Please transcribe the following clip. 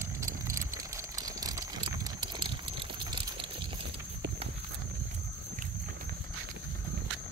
(no speech)